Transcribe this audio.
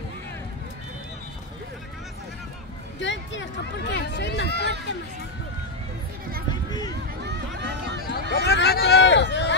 Yo le tiro acá porque soy más fuerte, más alto.